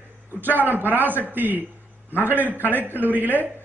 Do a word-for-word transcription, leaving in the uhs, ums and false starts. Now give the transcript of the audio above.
குற்றாலம் பராசக்தி மகளிர் கலைக்கல்லூரியிலே.